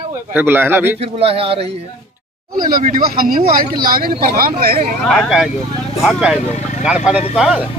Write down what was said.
फिर बुलाया है ना अभी? फिर बुलाया है, आ रही है। ले लो वीडियो, हम आई के लागे प्रधान रहे। भाग का है जो, भाग का है जो गाड़ फाड़ा तो।